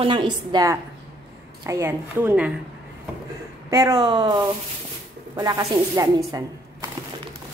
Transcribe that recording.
Ng isda. Ayan, tuna. Pero wala kasing isda minsan.